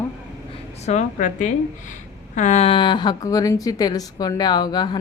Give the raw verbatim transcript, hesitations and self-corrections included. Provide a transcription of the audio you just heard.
So ప్రతి హక్కు గురించి తెలుసుకోండి, అవగాహన.